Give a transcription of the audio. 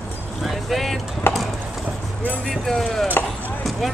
And then we'll need one.